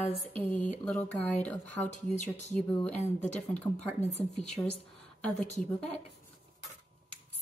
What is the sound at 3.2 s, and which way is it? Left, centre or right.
Speech, centre.